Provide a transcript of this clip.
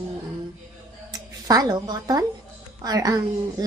follow button or ang